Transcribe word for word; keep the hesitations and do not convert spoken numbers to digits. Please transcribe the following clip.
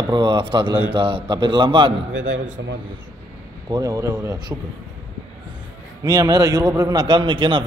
Αυτά δηλαδή τα, τα περιλαμβάνει. Δεν τα έχω στο μάτι σου. Ωραία, ωραία, ωραία, σούπερ. Μία μέρα, Γιώργο, πρέπει να κάνουμε και ένα.